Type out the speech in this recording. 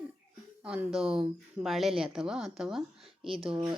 ಒಂದು ಬಾಳೆಲೆ ಅಥವಾ ಇದು.